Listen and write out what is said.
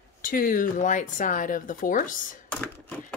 To the light side of the Force.